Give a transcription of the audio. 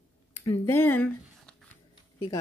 And then you got